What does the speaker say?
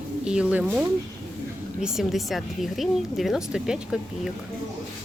І лимон 82 гривні 95 копійок.